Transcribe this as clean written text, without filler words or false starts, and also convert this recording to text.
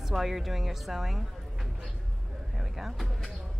While you're doing your sewing. There we go.